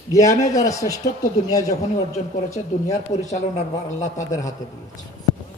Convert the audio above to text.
জ্ঞানে যারা শ্রেষ্ঠত্ব দুনিয়ায় যখনই অর্জন করেছে, দুনিয়ার পরিচালনার ভার আল্লাহ তাদের হাতে দিয়েছে।